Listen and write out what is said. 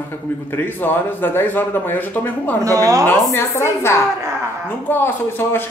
Marca comigo 3 horas, das 10 horas da manhã eu já tô me arrumando, pra mim não me atrasar. Senhora! Não gosto, isso eu acho.